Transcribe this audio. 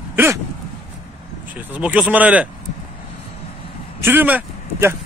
Yürü. Şey, nasıl bakıyorsun bana öyle? Yürü be. Gel.